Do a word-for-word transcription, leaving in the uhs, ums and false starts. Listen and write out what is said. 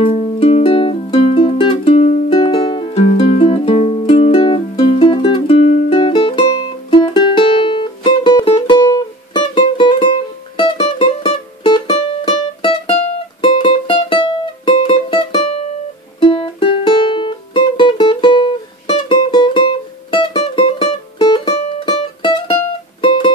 (no speech)